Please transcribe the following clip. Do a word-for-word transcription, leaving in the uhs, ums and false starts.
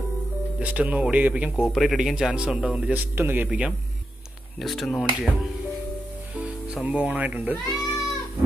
Just ഒന്ന് audio കേൾപ്പിക്കാം. Cooperate അടിക്കാൻ ചാൻസ് ഉണ്ട്, അതുകൊണ്ട് ജസ്റ്റ് ഒന്ന് കേൾപ്പിക്കാം. ജസ്റ്റ് ഒന്ന് ഓൺ ചെയ്യാം. സംഭവം ഓണായിട്ടുണ്ട്.